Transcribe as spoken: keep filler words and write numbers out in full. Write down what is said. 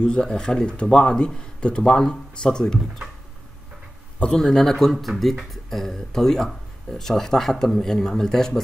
user، اخلي الطباعة دي تطبع لي سطر جديد. أظن ان أنا كنت اديت آه، طريقه شرحتها حتى يعني ما عملتهاش بس.